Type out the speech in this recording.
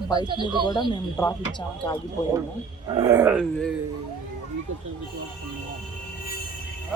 Bike మీద కూడా మేము ట్రాఫిక్ జామ్కి ఆగిపోయాము.